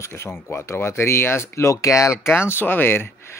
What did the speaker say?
Que son 4 baterías. Lo que alcanzo a ver.